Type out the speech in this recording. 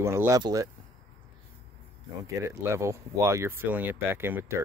You want to level it. You know, get it level while you're filling it back in with dirt.